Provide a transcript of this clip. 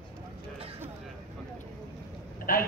第